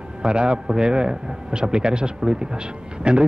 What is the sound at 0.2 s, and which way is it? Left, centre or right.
A man's voice, right.